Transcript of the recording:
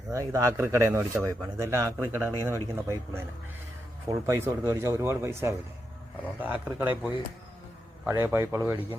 ഇത് ആക്രിക്കടയിൽ നിന്ന് മേടിച്ച പൈപ്പാണ്. ഇതെല്ലാം ആക്രിക്കടകളിൽ നിന്ന് മേടിക്കുന്ന പൈപ്പുകൾ തന്നെ. ഫുൾ പൈസ കൊടുത്ത് മേടിച്ചാൽ ഒരുപാട് പൈസ ആവില്ലേ. അതുകൊണ്ട് ആക്രിക്കടയിൽ പോയി പഴയ പൈപ്പുകൾ മേടിക്കും.